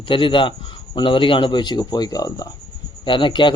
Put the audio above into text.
தெரியுதா? உன்னை வரைக்கும் அனுபவிச்சுக்க போய்க்க, அவ்வளோதான். யாருன்னா கேட்க.